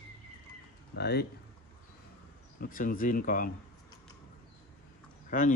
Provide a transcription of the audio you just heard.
Đấy, nước sơn zin còn khá nhiều.